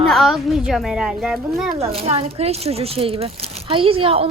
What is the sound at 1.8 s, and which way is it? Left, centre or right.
Speech, centre.